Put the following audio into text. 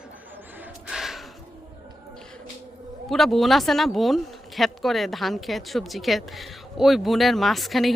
পুরা বন আছে না, বন ক্ষেত করে, ধান ক্ষেত, সবজি ক্ষেত, ওই বনের মাঝখানেই।